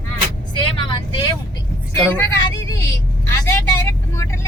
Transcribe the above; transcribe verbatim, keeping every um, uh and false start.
Same అవంతే ఉంటాయి. ఇక్కడ కాదు ఇది, అదే డైరెక్ట్ మోటార్.